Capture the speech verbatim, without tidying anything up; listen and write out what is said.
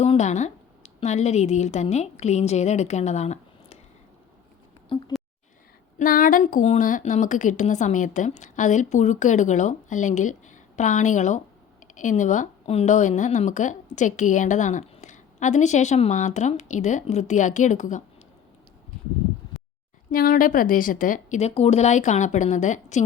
അതുകൊണ്ടാണ് നല്ല രീതിയിൽ തന്നെ ക്ലീൻ ചെയ്തെടുക്കേണ്ടതാണ്. നാടൻ കൂണ് നമുക്ക് കിട്ടുന്ന സമയത്ത് അതിൽ പുഴുക്കേടുകളോ അല്ലെങ്കിൽ പ്രാണികളോ എന്നിവ ഉണ്ടോ എന്ന് നമുക്ക് ചെക്ക് ചെയ്യേണ്ടതാണ്. അതിനുശേഷം മാത്രം ഇത് വൃത്തിയാക്കി എടുക്കുക. ഞങ്ങളുടെ പ്രദേശത്ത് ഇത് കൂടുതലായി കാണപ്പെടുന്നത്.